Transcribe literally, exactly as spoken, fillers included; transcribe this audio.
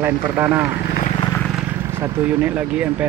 Line perdana. Satu unit lagi M P.